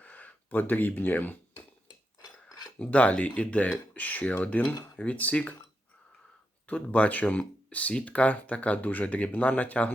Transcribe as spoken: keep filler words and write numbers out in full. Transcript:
Подрібнюємо. Далі йде ще один відсік. Тут бачимо, сітка така дуже дрібна, натягнута.